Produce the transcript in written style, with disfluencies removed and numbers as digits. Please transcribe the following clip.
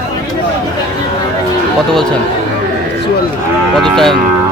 কত বলছেন? কত চাই?